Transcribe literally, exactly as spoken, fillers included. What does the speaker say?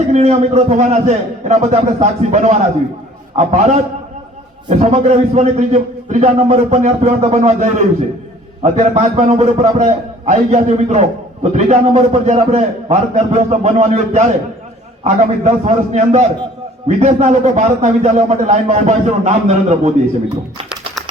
નિર્ણયો મિત્રો થવાના છે, એના બધા આપણે સાક્ષી બનવાના છીએ. આ ભારત એ સમગ્ર વિશ્વની ત્રીજી ત્રીજા નંબર ઉપરની અર્થવ્યવસ્થા બનવા જઈ રહ્યું છે. અત્યારે પાંચમા નંબર ઉપર આપણે આવી ગયા છે મિત્રો. તો ત્રીજા નંબર ઉપર જયારે આપણે ભારતની અર્થવ્યવસ્થા બનવાની હોય ત્યારે આગામી દસ વર્ષની અંદર વિદેશના લોકો ભારતના વિઝા લેવા માટે લાઈનમાં ઉભા છે, એનું નામ નરેન્દ્ર મોદી છે મિત્રો.